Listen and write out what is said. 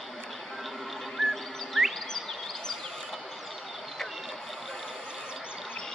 (no speech)